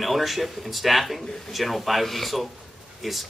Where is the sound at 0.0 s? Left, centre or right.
Centre.